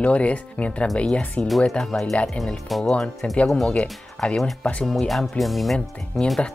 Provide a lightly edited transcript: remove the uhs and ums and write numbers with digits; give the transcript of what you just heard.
Colores mientras veía siluetas bailar en el fogón. Sentía como que había un espacio muy amplio en mi mente. Mientras